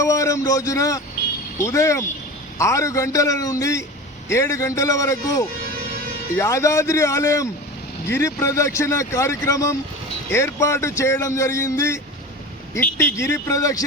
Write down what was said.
మంగళవారం రోజున ఉదయం 6 గంటల నుండి 7 గంటల వరకు యాదాద్రి ఆలయం గిరి ప్రదక్షిణ కార్యక్రమం ఏర్పాటు చేయడం జరిగింది. ఇట్టి గిరి ప్రదక్షిణ.